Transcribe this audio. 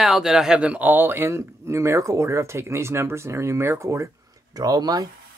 Now that I have them all in numerical order, I've taken these numbers in their numerical order, draw my